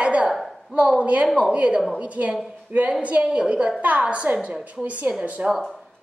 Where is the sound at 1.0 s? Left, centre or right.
Right.